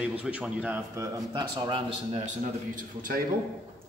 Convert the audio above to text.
Tables, which one you'd have, but that's our Anderson there. It's another beautiful table.